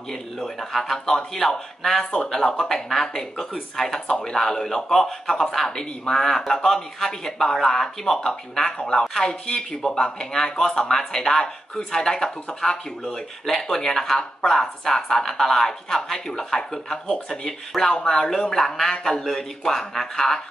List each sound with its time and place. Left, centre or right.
0.1 s speech: centre
2.0 s speech: centre